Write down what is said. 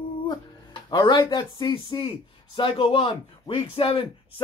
All right, that's CC, Cycle 1, Week 7.